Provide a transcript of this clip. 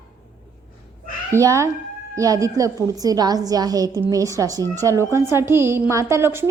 या यादीतलं पुढचे रास जे आहे ते मेष राशींच्या लोकांसाठी माता लक्ष्मी.